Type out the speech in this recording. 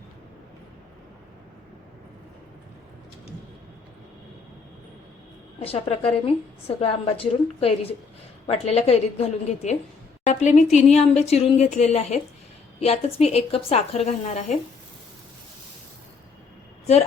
अशा प्रकारे मी सगळा आंबा चिरून कैरी वाटलेल्या कैरीत घालून घेते. आपले मी तिन्ही आंबे चिरून घेतलेले आहेत. यातच मी 1 कप साखर घालणार आहे. जर